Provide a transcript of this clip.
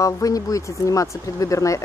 Вы не будете заниматься предвыборной